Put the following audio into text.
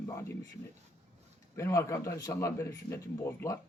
Ba'di sünneti. Benim arkamdan insanlar benim sünnetimi bozdular.